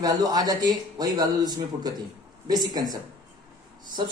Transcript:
Value आ जाती है, वही वैल्यू उसमें पुट करती है। Basic concept.